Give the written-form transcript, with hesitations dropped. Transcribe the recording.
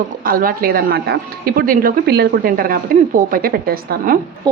అలవాటు లేదనమాట. ఇప్పుడు దీంట్లోకి పిల్లలు కూడా తింటారు కాబట్టి నేను పోపు అయితే పెట్టేస్తాను.